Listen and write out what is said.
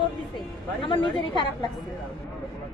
দিছে, আমার নিজেরই খারাপ লাগছে।